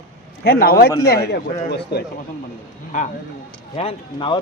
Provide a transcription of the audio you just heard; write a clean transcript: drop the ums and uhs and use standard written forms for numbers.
ह्या नावातल्या ह्या ज्या वस्तू आहेत, हा ह्या नावा.